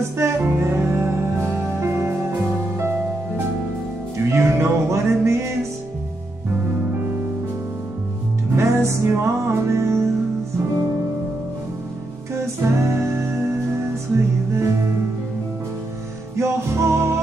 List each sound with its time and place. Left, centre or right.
0.2 s music: right
4.3 s music: right
8.5 s music: right
12.6 s music: right
16.3 s music: right